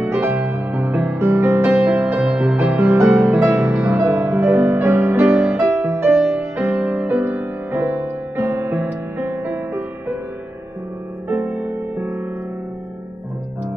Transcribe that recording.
(no speech)